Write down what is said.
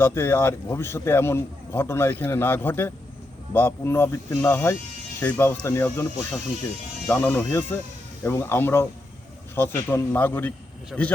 যাতে আর ভবিষ্যতে এমন ঘটনা এখানে না ঘটে বা পুনরাবৃত্তি না হয়, সেই ব্যবস্থা নেওয়ার জন্য প্রশাসনকে জানানো হয়েছে এবং আমরাও সচেতন নাগরিক হিসাবে।